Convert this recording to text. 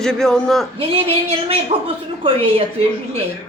Bir ona Geliyor benim yanıma poposunu koyuyor yatıyor Güney.